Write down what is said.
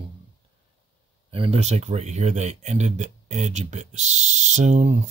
I mean, it looks like right here they ended the edge a bit soon.